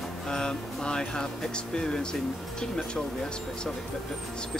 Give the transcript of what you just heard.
I have experience in pretty much all the aspects of it, but